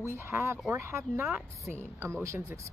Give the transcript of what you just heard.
We have or have not seen emotions expressed.